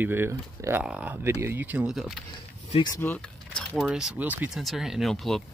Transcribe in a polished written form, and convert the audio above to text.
Video, you can look up Fixbook Taurus wheel speed sensor and it'll pull up